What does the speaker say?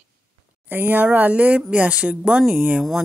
Ẹ̀yin aráalé, bí a ṣe gbọ́ nìyẹn. Wọ́n.